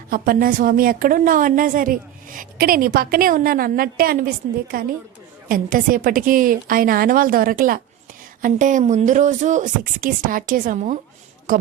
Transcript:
అప్పన్న స్వామి ఎక్కడున్నావు అన్నా సరే ఇక్కడే నీ పక్కనే ఉన్నాను అన్నట్టే అనిపిస్తుంది. కానీ ఎంతసేపటికి ఆయన ఆనవాళ్ళు దొరకలా. అంటే ముందు రోజు 6కి స్టార్ట్ చేసాము.